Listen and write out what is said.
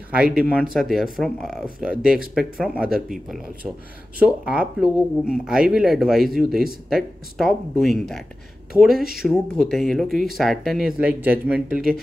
High demands are there from they expect from other people also. So आप लोगों को I will advise you this that stop doing that. थोड़े से shrewd होते हैं ये लोग, क्योंकि Saturn is like judgemental के।